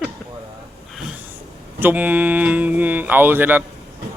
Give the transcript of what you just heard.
จุ่มเอาเสร็จแล้ว